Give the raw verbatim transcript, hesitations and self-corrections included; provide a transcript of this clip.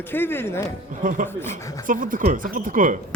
케이비엘이네. 서포트 콜, 서포트 콜.